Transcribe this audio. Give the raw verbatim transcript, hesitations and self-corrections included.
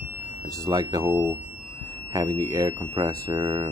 I just like the whole having the air compressor.